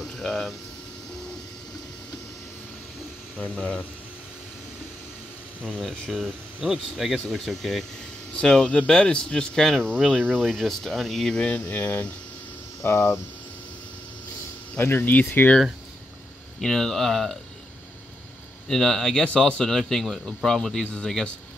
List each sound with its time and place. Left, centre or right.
0.0 s a sound: centre
3.3 s speech: left
5.6 s speech: centre
6.6 s speech: centre
12.8 s speech: left
14.8 s speech: left
16.6 s speech: centre
18.7 s speech: centre
20.8 s speech: centre